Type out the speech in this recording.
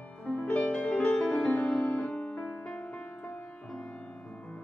(no speech)